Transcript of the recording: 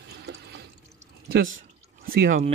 Just see how